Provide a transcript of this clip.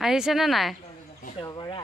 আহিছেনে নাই?